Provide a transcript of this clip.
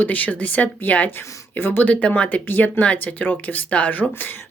Буде 65, і ви будете мати 15 років стажу,